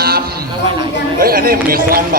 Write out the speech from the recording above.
เฮ้ย อันนี้มีควันป่ะ